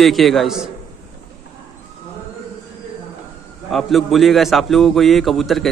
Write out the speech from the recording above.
देखिए गाइस, आप लोग बोलिए गाइस आप लोगों को ये कबूतर कैसे।